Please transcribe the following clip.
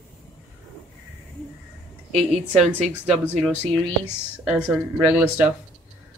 887600 series and some regular stuff.